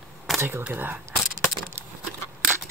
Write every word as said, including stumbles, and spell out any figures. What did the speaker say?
Take a look at that.